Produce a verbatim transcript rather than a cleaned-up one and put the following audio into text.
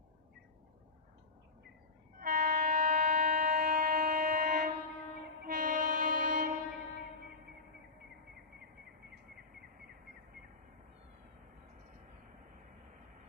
(no speech)